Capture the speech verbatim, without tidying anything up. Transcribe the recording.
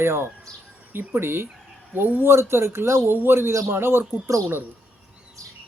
இப்படி ஒவ்வொருத்தருக்குள்ள ஒவ்வொரு விதமான ஒரு குற்ற உணர்வு.